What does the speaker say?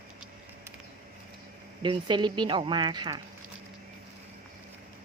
ดึงเส้นริบบิ้นออกมาค่ะ